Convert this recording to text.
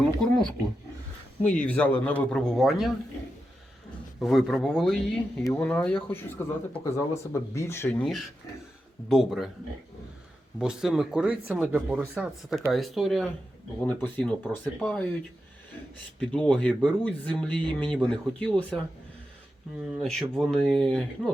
Кормушку. Ми її взяли на випробування, випробували її, і вона, я хочу сказати, показала себе більше, ніж добре. Бо з цими корицями для поросят це така історія. Вони постійно просипають, з підлоги беруть з землі, мені би не хотілося, щоб вони. Ну,